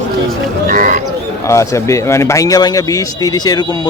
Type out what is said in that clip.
আচ্ছা, মানে ভাইঙ্গা ভাইঙ্গা 20-30 এরকম।